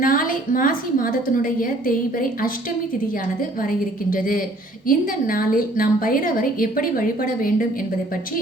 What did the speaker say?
நாளை மாசி மாதத்தினுடைய தேய்பிறை அஷ்டமி திதியானது வர இருக்கின்றது. இந்த நாளில் நாம் பைரவரை எப்படி வழிபட வேண்டும் என்பதை பற்றி